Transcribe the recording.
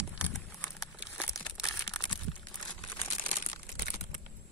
(no speech)